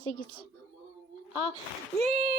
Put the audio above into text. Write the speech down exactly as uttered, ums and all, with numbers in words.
Git. Aa.